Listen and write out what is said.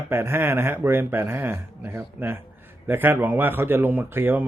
85 นะฮะบริเวณ 85 นะครับนะและคาดหวังว่าเขาจะลงมาเคลียร์ประ